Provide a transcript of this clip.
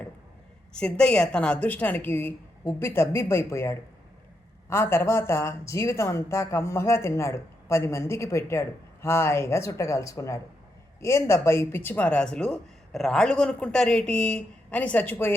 సిద్ధయ్య తన అదృష్టానికి ఉబ్బి తబ్బిబ్బైపోయాడు. ఆ తర్వాత జీవితం అంతా కమ్మగా తిన్నాడు, 10 మందికి పెట్టాడు, హాయిగా చుట్టగాల్చుకున్నాడు. ఏందబ్బా ఈ పిచ్చి మహారాజులు రాళ్ళు కొనుక్కుంటారేటి అని చచ్చిపోయే.